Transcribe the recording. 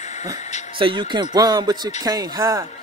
Say you can run, but you can't hide.